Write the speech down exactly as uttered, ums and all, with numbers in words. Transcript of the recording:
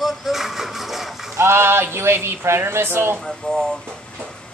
Uh, U A V Predator missile. My balls.